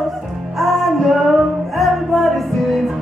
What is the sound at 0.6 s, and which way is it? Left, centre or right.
Music, centre.